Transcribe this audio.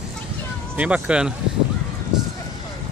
Bem bacana.